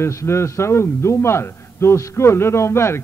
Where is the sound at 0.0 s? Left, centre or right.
Left.